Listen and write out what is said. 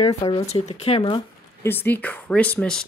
If I rotate the camera, is the Christmas